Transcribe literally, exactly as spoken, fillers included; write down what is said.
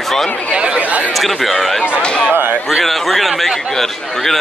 Fun? It's gonna be all right. All right. We're gonna we're gonna make it good. We're gonna.